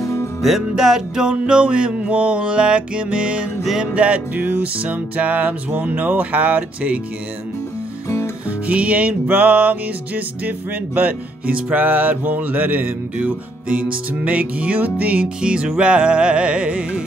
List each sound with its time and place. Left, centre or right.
0.0 s music: left
0.4 s music: centre
3.6 s music: centre
3.9 s music: centre
8.5 s music: right